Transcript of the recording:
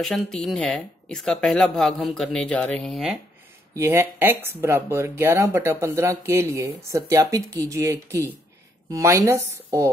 प्रश्न 3 है, इसका पहला भाग हम करने जा रहे हैं। यह है x बराबर 11/15 के लिए सत्यापित कीजिए कि माइनस और।